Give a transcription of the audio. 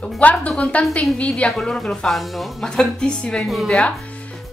Guardo con tanta invidia coloro che lo fanno, ma tantissima invidia.